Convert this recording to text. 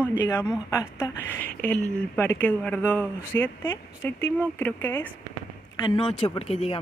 Llegamos hasta el Parque Eduardo VII, séptimo creo que es, anoche, porque llegamos.